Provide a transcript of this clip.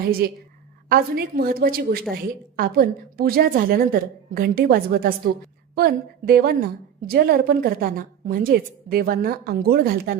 पाहिजे. अजून एक महत्त्वाची गोष्ट आहे, आपण पूजा झाल्यानंतर घंटे वाजवत असतो, पण देवांना जल अर्पण करताना म्हणजेच देवांना आंघोळ घालताना.